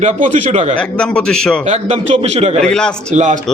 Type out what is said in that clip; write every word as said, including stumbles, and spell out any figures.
এটা পঁচিশশো টাকা। একদম পঁচিশশো। একদম চব্বিশশো টাকা। এটা কি last? Last.